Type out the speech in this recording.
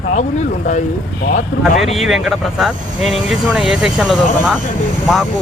తాగునీళ్ళు ఉన్నాయి, బాత్రూమ్. నా పేరు ఈ వెంకట ప్రసాద్. నేను ఇంగ్లీష్ మీడియం ఏ సెక్షన్లో చదువుతున్నా. మాకు.